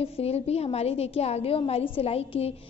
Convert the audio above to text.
Frill भी हमारी देखिए आ गई और हमारी सिलाई की।